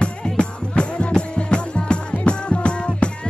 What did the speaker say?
(no speech)